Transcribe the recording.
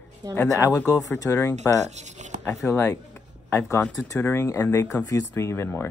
Yeah, and I would go for tutoring, but I feel like I've gone to tutoring and they confused me even more.